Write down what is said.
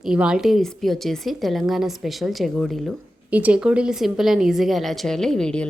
ఇవాల్టి రెసిపీ వచ్చేసి తెలంగాణ స్పెషల్ చెగోడీలు. ఈ చెకోడీలు సింపుల్ అండ్ ఈజీగా ఎలా చేయాలో ఈ వీడియోలో.